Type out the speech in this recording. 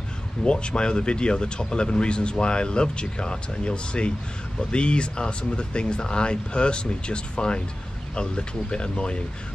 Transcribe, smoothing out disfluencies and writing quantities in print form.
Watch my other video, the top 11 reasons why I love Jakarta, and you'll see. But these are some of the things that I personally just find a little bit annoying.